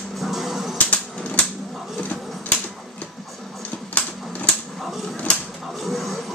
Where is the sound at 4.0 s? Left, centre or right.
Left.